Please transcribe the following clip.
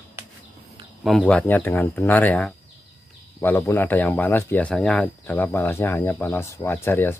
Membuatnya dengan benar ya. Walaupun ada yang panas, biasanya adalah panasnya hanya panas wajar ya.